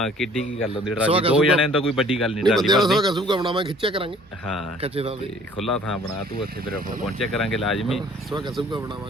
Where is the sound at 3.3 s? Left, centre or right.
Centre.